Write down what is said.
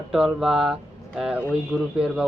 টল বা ওই গ্রুপের বা।